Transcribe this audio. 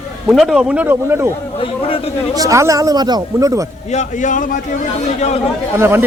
മുന്നോട്ട് പോ, മുന്നോട്ട് പോ, മുന്നോട്ട് പോ. ആളെ മാറ്റാമോ? മുന്നോട്ട് പോ. ഇയാളെ മാറ്റി എവിടെ? അല്ല, വണ്ടി.